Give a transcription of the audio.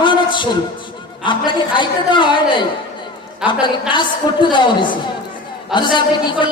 আমানত স্বরূপ। আপনাকে খাইতে দেওয়া হয় নাই, আপনাকে কাজ করতে দেওয়া হয়েছে। অথচ আপনি কি করলেন?